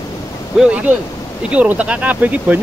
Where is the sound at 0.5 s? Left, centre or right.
Centre.